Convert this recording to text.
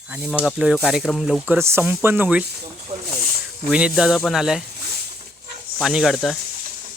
आणि मग आपला ह्यो कार्यक्रम लवकरच संपन्न होईल. विनीत दादा पण आलाय, पाणी काढता.